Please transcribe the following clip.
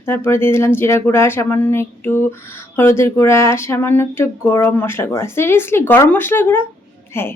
তারপরে দিয়ে দিলাম জিরা গুঁড়া, সামান্য একটু হলুদের গুঁড়া, সামান্য একটু গরম মশলা গুঁড়া। সিরিয়াসলি গরম মশলা গুঁড়া? হ্যাঁ।